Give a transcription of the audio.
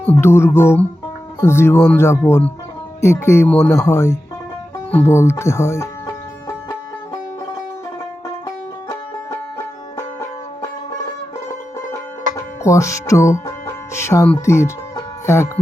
দুর্গম জীবনযাপন একেই মনে হয় বলতে হয়। কষ্ট শান্তির এক।